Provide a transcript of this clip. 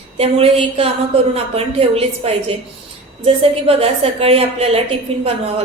त्यामुळे ही कामं करून आपण ठेवलीच पाहिजे. जसं की बघा, सकाळी आपल्याला टिफिन बनवावा.